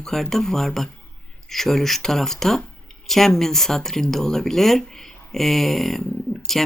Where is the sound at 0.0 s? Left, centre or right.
Centre.